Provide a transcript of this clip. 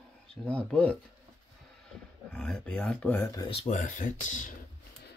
This is hard work. It'll be hard work, but it's worth it.